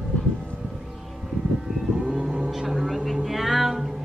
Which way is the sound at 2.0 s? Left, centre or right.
Centre.